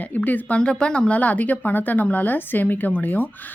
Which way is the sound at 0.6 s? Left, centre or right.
Centre.